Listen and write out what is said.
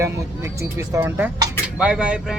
మీకు చూపిస్తూ ఉంటా. Bye bye friend.